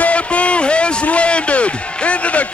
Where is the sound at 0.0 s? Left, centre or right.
Left.